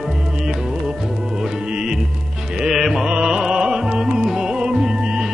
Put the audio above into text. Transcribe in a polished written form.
잃어버린 죄 많은 몸이.